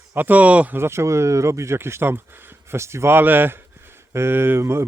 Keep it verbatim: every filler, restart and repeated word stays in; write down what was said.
A to zaczęły robić jakieś tam festiwale, yy,